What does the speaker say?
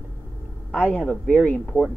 I have a very important